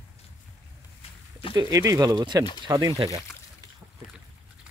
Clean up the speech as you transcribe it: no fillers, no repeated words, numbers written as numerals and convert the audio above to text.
তো এটাই ভালো, বুঝছেন, স্বাধীন থাকা।